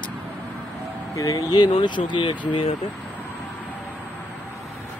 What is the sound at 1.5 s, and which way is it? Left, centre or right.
Speech, left.